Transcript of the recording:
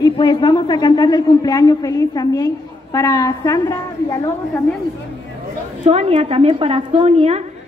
Y pues vamos a cantarle el cumpleaños feliz también para Sandra Villalobos también. Sonia, también para Sonia.